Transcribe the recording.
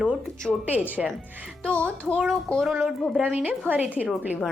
લોટ ચોટે છે, તો થોડો કોરો લોટ ભભરાવીને ફરીથી રોટલી.